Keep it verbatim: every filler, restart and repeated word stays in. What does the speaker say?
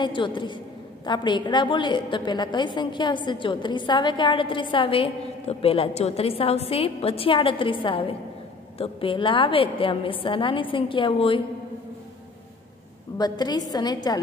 ચોત્રીસ. તો આપણે એકડા બોલીએ તો પહેલાં કઈ સંખ્યા આવશે? ચોત્રીસ આવે કે આડત્રીસ આવે? તો પહેલાં ચોત્રીસ આવશે, પછી આડત્રીસ આવે. તો પહેલાં આવે તે હંમેશા નાની સંખ્યા હોય. બત્રીસ અને ચાલીસ.